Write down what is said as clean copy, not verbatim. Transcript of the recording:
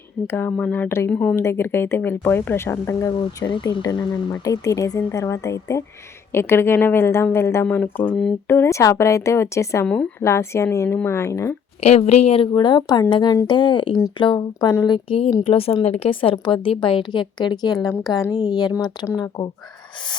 ఇంకా మన dream home దగ్గరికి అయితే వెళ్ళిపోయి ప్రశాంతంగా కూర్చొని తింటున్నాను అనమాట. ఇది తినేసిన తర్వాత అయితే ఎక్కడికైనా వెళ్దాం వెళ్దాం అనుకుంటూ చాపర అయితే వచ్చేసాము. లాస్య, నేను, మా ఆయన. ఎవ్రీ ఇయర్ కూడా పండగ అంటే ఇంట్లో పనులకి, ఇంట్లో సందడికే సరిపోద్ది, బయటికి ఎక్కడికి వెళ్ళాం. కానీ ఈ ఇయర్ మాత్రం నాకు.